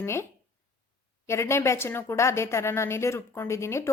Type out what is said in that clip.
ಎರಡನೇ ಬ್ಯಾಚನ್ನು ಕೂಡ ಅದೇ ಥರ ನಾನಿಲ್ಲಿ ರುಬ್ಕೊಂಡಿದ್ದೀನಿ.